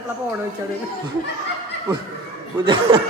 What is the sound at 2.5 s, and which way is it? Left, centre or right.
Speech, centre.